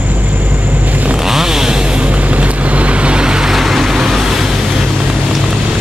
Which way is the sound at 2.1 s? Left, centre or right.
Right.